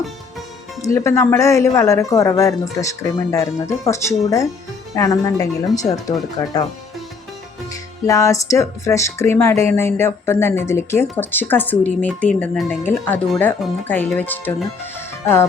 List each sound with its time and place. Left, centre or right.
0.8 s speech: centre
8.0 s speech: centre